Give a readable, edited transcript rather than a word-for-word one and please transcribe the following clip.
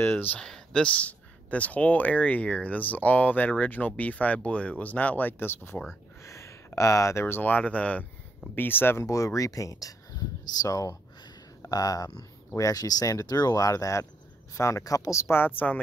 Is this whole area here, this is all that original B5 blue. It was not like this before. There was a lot of the B7 blue repaint. So we actually sanded through a lot of that. Found a couple spots on the